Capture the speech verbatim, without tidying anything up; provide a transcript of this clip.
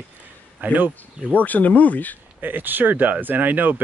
I know it works in the movies. It sure does, and I know.